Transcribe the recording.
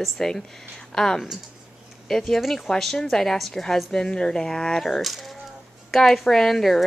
This thing. If you have any questions, I'd ask your husband or dad or guy friend or